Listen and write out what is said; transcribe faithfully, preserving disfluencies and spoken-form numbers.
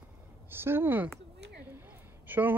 Sit on it. It's weird, isn't it? Show 'em.